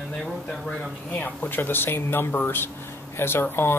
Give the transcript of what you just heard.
And they wrote that right on the amp, which are the same numbers as are on.